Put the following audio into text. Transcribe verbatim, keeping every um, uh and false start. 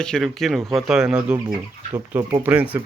Ввечері вкинув, хватає на добу. Тобто, по принципу.